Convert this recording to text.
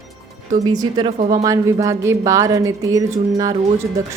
તો બીજી તરફ હવામાન વિભાગે 12 અને 13 જૂનના રોજ દક્ષિણ.